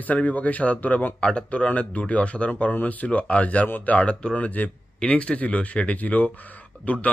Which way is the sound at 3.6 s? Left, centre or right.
Left.